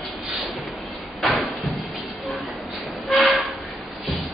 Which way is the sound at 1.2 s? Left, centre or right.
Centre.